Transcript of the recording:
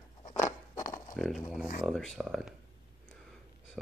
There's one on the other side.